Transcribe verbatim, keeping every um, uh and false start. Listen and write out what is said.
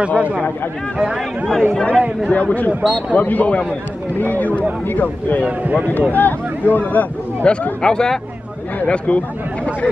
Yeah, with you. Wherever you go, I'm Me, you, you go. Yeah, wherever you go. You on the left. That's cool. Outside? Yeah, that's cool.